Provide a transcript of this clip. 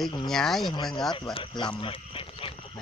Con nhái không phải con ếch bạn, lầm rồi.